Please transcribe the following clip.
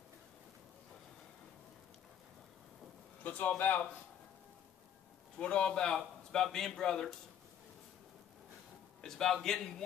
That's what it's all about. It's what it's all about. It's about being brothers. It's about getting